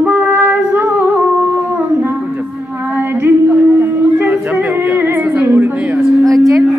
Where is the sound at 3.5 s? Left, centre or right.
Centre.